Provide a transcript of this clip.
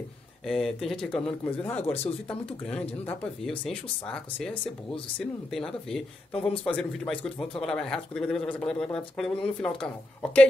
Tem gente reclamando com meus vídeos, ah, agora seus vídeos tá muito grande, não dá pra ver, você enche o saco, você é ceboso, você não tem nada a ver. Então vamos fazer um vídeo mais curto, vamos falar mais rápido no final do canal, ok?